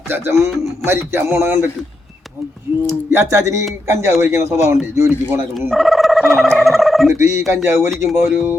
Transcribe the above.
അച്ചാച്ചൻ മരിക്കാൻ പോണ കണ്ടിട്ട്. ഈ അച്ചാച്ചന് ഈ കഞ്ചാവ് വലിക്കണ സ്വഭാവമുണ്ട് ജോലിക്ക് പോണൊക്കെ മുമ്പ്. എന്നിട്ട് ഈ കഞ്ചാവ് വലിക്കുമ്പോ ഒരു